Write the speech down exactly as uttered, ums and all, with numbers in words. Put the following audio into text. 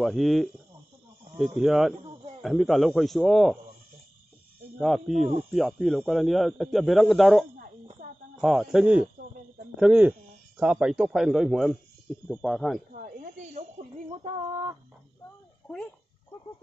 Hi hei ti hian hemi ka lo khoi su o ka pi pi a pi lo kal ania a berang ka daro kha thlengi thlengi kha pai to phai roi hmuam i tu pa khan. Kha enga te lo khui mi ngota. Khui.